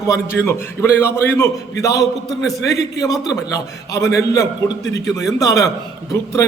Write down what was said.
ചെയ്യുന്നു. ഇവിടെ ഇതാ പറയുന്നു, പിതാവ് പുത്രനെ സ്നേഹിക്കുക മാത്രമല്ല, അവനെല്ലാം കൊടുത്തിരിക്കുന്നു. എന്താണ്? പുത്രൻ.